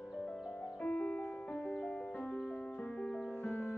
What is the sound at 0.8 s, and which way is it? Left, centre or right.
Music, left.